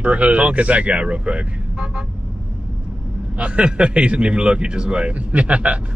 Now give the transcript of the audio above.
Neighborhoods. Honk at that guy real quick. He didn't even look, he just waved.